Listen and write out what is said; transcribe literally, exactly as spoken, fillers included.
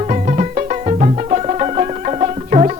শস্য।